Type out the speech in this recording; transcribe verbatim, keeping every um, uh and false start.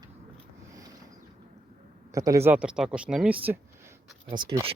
Каталізатор також на місці. Зараз ключ.